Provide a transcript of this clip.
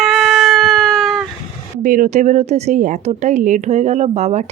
বেরোতে বেরোতে সেই এতটাই লেট হয়ে গেল, বাবা।